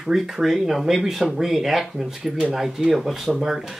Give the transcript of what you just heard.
Recreate, you know, maybe some reenactments, give you an idea of what some art.